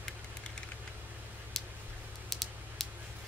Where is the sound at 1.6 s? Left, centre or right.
Centre.